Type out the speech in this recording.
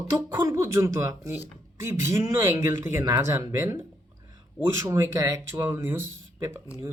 যতক্ষণ পর্যন্ত আপনি বিভিন্ন অ্যাঙ্গেল থেকে না জানবেন ওই সময়কার actual news paper, news.